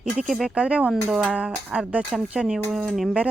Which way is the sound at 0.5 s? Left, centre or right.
Right.